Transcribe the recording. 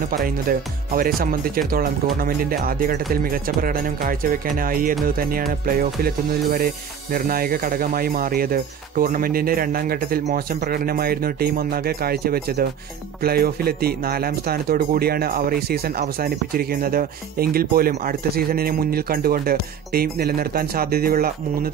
പറയുന്നത്. അവരെ സംബന്ധിച്ചിടത്തോളം ടൂർണമെന്റിന്റെ ആദ്യഘട്ടത്തിൽ മികച്ച പ്രകടനം കാഴ്ചവെക്കാനായി എന്നത് തന്നെയാണ് പ്ലേ ഓഫിലെത്തുന്നതിൽ വരെ നിർണായക ഘടകമായി മാറിയത്. ടൂർണമെന്റിന്റെ രണ്ടാം ഘട്ടത്തിൽ മോശം പ്രകടനമായിരുന്നു ടീം ഒന്നാകെ കാഴ്ചവെച്ചത്. പ്ലേ ഓഫിലെത്തി നാലാം സ്ഥാനത്തോടു കൂടിയാണ് അവർ ഈ സീസൺ അവസാനിപ്പിച്ചിരിക്കുന്നത്. എങ്കിൽ പോലും അടുത്ത സീസണിനെ മുന്നിൽ കണ്ടുകൊണ്ട് ടീം നിലനിർത്താൻ സാധ്യതയുള്ള മൂന്ന്